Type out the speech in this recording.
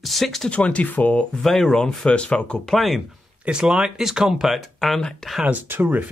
6-24 Veyron first focal plane. It's light, it's compact, and it has terrific